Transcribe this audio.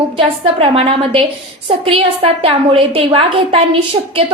खूप जास्त प्रमाणामध्ये सक्रिय असतात, त्यामुळे देवा घेताना शक्यतो.